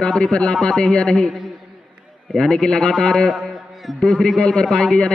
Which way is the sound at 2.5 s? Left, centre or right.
Centre.